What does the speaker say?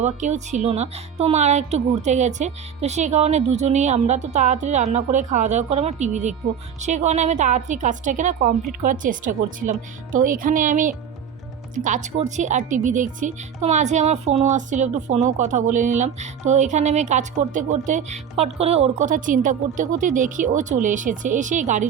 কেউ ছিল না, তো মারা একটু ঘুরতে গেছে। তো সে কারণে দুজনেই আমরা তো তাড়াতাড়ি রান্না করে খাওয়া দাওয়া করে আমরা টিভি দেখবো। সে কারণে আমি তাড়াতাড়ি কাজটাকে না কমপ্লিট করার চেষ্টা করছিলাম। তো এখানে আমি কাজ করছি আর টিভি দেখছি। তো মাঝে আমার ফোনও আসছিলো, একটু ফোনেও কথা বলে নিলাম। তো এখানে আমি কাজ করতে করতে ফট করে ওর কথা চিন্তা করতে করতে দেখি ও চলে এসেছে, এসেই গাড়ির।